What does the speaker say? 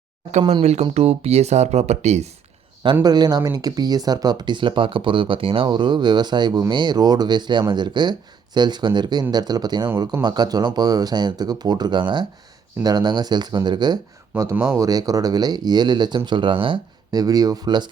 வணக்கம் and welcome to PSR Properties. நண்பர்களே, நாம் இன்றைக்கி பிஎஸ்ஆர் ப்ராப்பர்ட்டிஸில் பார்க்க போகிறது பார்த்தீங்கன்னா ஒரு விவசாய பூமி ரோடு வேஸ்லேயே அமைஞ்சிருக்கு, சேல்ஸ்க்கு வந்திருக்கு. இந்த இடத்துல பார்த்தீங்கன்னா உங்களுக்கு மக்காச்சோளம் இப்போ விவசாயத்துக்கு போட்டிருக்காங்க. இந்த இடம் தாங்க சேல்ஸுக்கு வந்திருக்கு. மொத்தமாக ஒரு ஏக்கரோட விலை 7 லட்சம் சொல்கிறாங்க. இந்த வீடியோ ஃபுல்லாக.